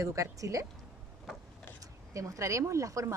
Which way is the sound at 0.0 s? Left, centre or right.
Right.